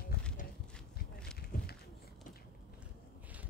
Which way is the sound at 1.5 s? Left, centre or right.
Left.